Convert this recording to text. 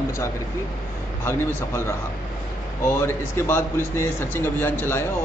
बचा करके भागने में सफल रहा। और इसके बाद पुलिस ने सर्चिंग अभियान चलाया।